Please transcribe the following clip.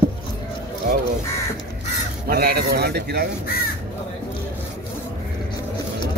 ඔව් ඔව්. මට රැට කෝල් එකක්. කිරා ගන්න.